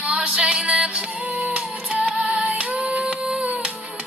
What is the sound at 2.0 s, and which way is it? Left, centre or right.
Music, right.